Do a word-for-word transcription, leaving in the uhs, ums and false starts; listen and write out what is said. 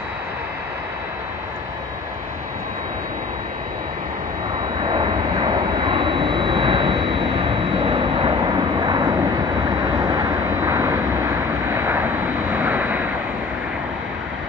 (no speech)